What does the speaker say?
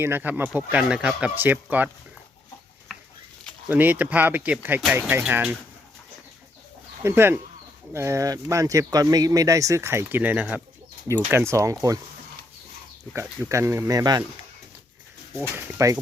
นะครับมาพบกันนะครับกับเชฟก๊อต วันนี้จะพาไปเก็บไข่ไก่ไข่ห่าน เพื่อนๆบ้านเชฟก๊อตไม่ได้ซื้อไข่กินเลยนะครับ อยู่กันสองคน อยู่กันกับแม่บ้าน โอ้ไปก็